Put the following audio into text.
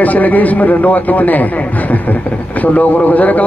कैसे लगे, इसमें रंडवा कितने हैं? तो डोकरो कहे,